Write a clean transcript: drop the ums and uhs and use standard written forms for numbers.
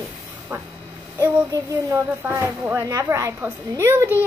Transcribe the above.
It will give you notified whenever I post a new video.